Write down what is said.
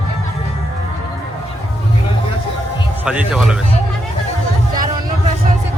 সাজিয়েছে ভালো বেশ। যার অন্নপ্রাশন সে।